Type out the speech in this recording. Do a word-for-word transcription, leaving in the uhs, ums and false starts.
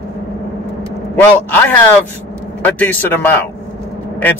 Well, I have a decent amount. And